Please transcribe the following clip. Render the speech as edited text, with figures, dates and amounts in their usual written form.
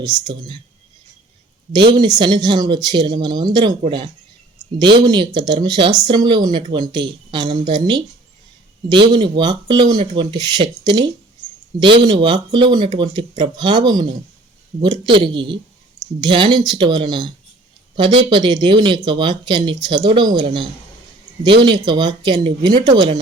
ఇస్తూ ఉన్నాడు. దేవుని సన్నిధానంలో చేరిన మనమందరం కూడా దేవుని యొక్క ధర్మశాస్త్రంలో ఉన్నటువంటి ఆనందాన్ని, దేవుని వాక్కులో ఉన్నటువంటి శక్తిని, దేవుని వాక్కులో ఉన్నటువంటి ప్రభావమును గుర్తెరిగి ధ్యానించటం వలన, పదే పదే దేవుని యొక్క వాక్యాన్ని చదవడం వలన, దేవుని యొక్క వాక్యాన్ని వినుట వలన.